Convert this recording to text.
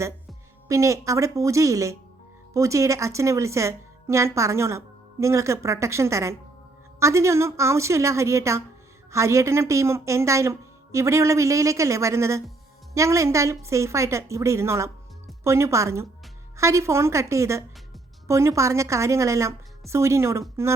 പിന്നെ അവിടെ പൂജയില്ലേ? പൂജയുടെ അച്ഛനെ വിളിച്ച് ഞാൻ പറഞ്ഞോളാം നിങ്ങൾക്ക് പ്രൊട്ടക്ഷൻ തരാൻ. അതിനൊന്നും ആവശ്യമില്ല ഹരിയേട്ടാ. ഹരിയേട്ടനും ടീമും എന്തായാലും ഇവിടെയുള്ള വില്ലയിലേക്കല്ലേ വരുന്നത്. ഞങ്ങൾ എന്തായാലും സേഫായിട്ട് ഇവിടെ ഇരുന്നോളാം, പൊന്നു പറഞ്ഞു. ഹരി ഫോൺ കട്ട് ചെയ്ത് പൊന്നു പറഞ്ഞ കാര്യങ്ങളെല്ലാം സൂര്യനോടും.